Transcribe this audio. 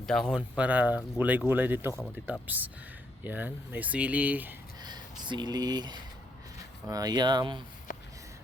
Dahon para gulay-gulay dito, kamote tops. Yan, may sili, sili, mga yam.